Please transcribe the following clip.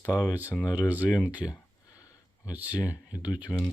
Ставиться на резинки. Оці йдуть.